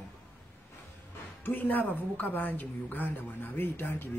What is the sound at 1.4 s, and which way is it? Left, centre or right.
A woman's voice, left.